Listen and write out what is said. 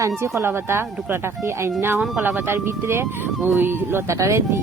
আনছি কলা পাতা টুকরা টাকরি আইনা এখন কলা পাতার ভিতরে ওই লতাটারে।